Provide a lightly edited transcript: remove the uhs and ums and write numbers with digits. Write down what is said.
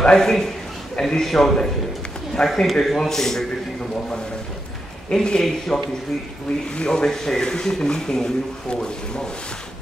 I think, and this shows actually, I think there's one thing that is even more fundamental. In the AEC office, we always say that this is the meeting we look forward to the most.